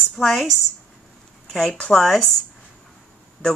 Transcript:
Place, okay, plus the